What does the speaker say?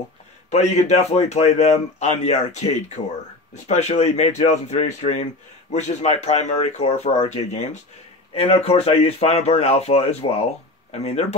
But you can definitely play them on the arcade core, especially MAME 2003 Extreme, which is my primary core for arcade games. And of course, I use Final Burn Alpha as well. I mean, they're